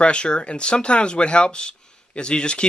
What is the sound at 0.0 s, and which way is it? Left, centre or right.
Speech, left.